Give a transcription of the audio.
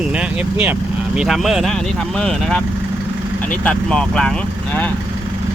นะเงียบๆมี timer นะ อันนี้ timer นะครับ อันนี้ตัดหมอกหลังนะฮะ